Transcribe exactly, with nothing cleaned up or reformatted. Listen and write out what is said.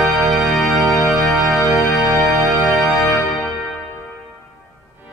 (no speech)